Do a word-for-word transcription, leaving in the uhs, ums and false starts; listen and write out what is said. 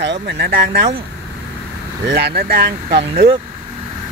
Thở mà nó đang nóng là nó đang còn nước.